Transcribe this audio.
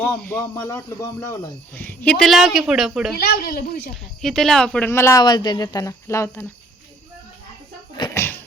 Bomb bomb, मला वाटलं bomb लावला. इथं लाव की पुढं पुढं. लावलेलं भविष्यात. इथं लावा पुढं, मला आवाज दे देताना लावताना.